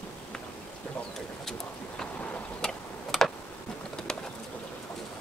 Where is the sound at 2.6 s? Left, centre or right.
Centre.